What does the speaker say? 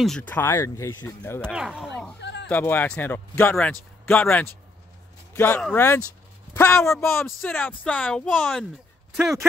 Means you're tired in case you didn't know that. Double axe handle. Gut wrench. Gut wrench. Gut wrench. Power bomb sit out style. 1, 2.